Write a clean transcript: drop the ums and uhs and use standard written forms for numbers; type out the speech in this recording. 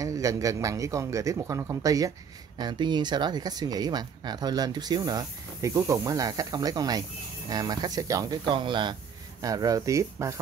Gần gần bằng với con GTX 1050 Ti á. Tuy nhiên sau đó thì khách suy nghĩ mà thôi lên chút xíu nữa, thì cuối cùng á là khách không lấy con này, mà khách sẽ chọn cái con là RTX.